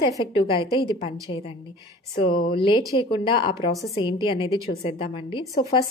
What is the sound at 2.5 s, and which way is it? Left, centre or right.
A woman's voice, left.